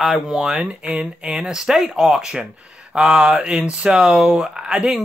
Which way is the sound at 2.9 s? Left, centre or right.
Right.